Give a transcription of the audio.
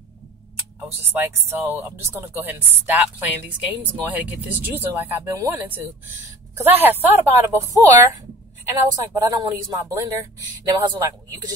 I was just like, so I'm just going to go ahead and stop playing these games and go ahead and get this juicer like I've been wanting to. Because I had thought about it before, and I was like, but I don't want to use my blender. And then my husband was like, well, you could just